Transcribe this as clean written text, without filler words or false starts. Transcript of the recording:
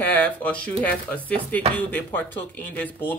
Have or should have assisted you. They partook in this bullying.